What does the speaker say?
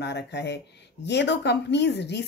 रखा है। ये दो कंपनीज।